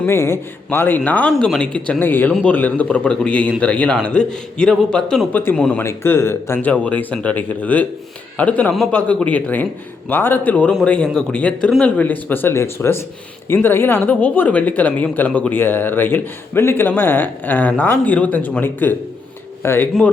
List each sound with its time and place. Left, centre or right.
0.0 s speech: left
1.3 s a man's voice: centre
5.3 s speech: left
5.5 s a man's voice: centre
5.8 s speech: left
6.6 s a man's voice: centre